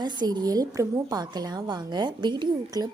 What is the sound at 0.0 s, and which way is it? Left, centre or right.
A woman's voice, right.